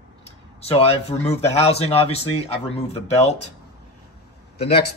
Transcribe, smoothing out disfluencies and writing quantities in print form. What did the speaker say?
So I've removed the housing, obviously. I've removed the belt. The next